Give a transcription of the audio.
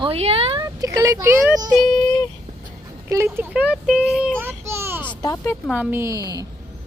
Oh yeah, tickly cutie. Tickly cutie. Stop it. Stop it, mommy.